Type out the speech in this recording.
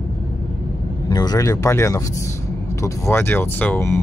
Неужели Поленов тут владел целым